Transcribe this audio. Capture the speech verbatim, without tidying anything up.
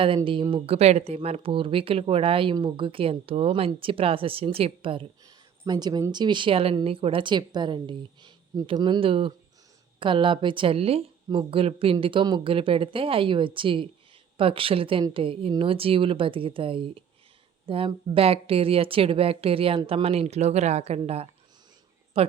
కాదండి, ఈ ముగ్గు పెడితే మన పూర్వీకులు కూడా ఈ ముగ్గుకి ఎంతో మంచి ప్రాశస్త్యం చెప్పారు. మంచి మంచి విషయాలన్నీ కూడా చెప్పారండి. ఇంటి ముందు కల్లాపి చల్లి ముగ్గులు పిండితో ముగ్గులు పెడితే అవి వచ్చి పక్షులు తింటే ఎన్నో జీవులు బతుకుతాయి. బ్యాక్టీరియా, చెడు బ్యాక్టీరియా అంతా మన ఇంట్లోకి రాకుండా.